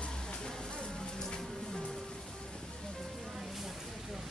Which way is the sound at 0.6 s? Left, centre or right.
Left.